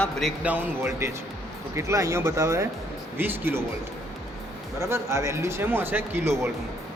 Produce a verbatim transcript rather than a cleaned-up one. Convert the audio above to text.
Breakdown voltage તો કેટલા અહીંયા બતાવે? વીસ કિલો વોલ્ટ, બરાબર? આ વેલ્યુ શેમાં હશે? કિલો વોલ્ટમાં.